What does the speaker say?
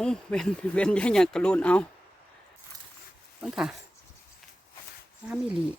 เว้นยายหยักกระโลนเอา เบิ่งค่ะ งามอีหลี